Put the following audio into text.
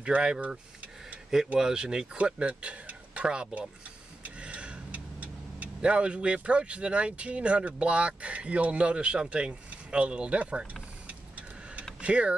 Driver. It was an equipment problem. Now, as we approach the 1900 block, you'll notice something a little different. Here